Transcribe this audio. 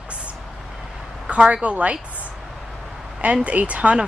Cargo lights, and a ton of